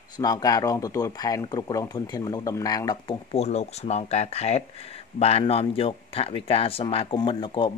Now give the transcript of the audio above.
ស្នងការរងទទួលផែនគ្រប់គ្រងធនធានមនុស្សតំណាងដ៏ខ្ពង់ខ្ពស់លោកស្នងការខេត្តបាននាំយកថវិកាសមាគមមិត្តនគរ។